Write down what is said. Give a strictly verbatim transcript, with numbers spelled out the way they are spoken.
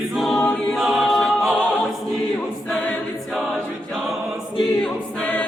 Зорі плаче, снігом стелиться життя, снігом стелиться.